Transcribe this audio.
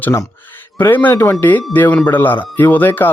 వచనం. ప్రేమైనటువంటి దేవుని బిడలారా, ఈ ఉదయకాల